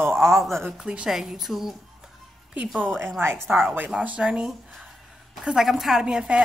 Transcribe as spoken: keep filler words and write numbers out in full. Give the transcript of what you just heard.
All the cliche YouTube people and like start a weight loss journey, because like I'm tired of being fat.